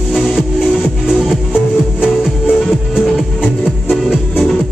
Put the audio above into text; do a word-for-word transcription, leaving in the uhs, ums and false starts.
(no speech)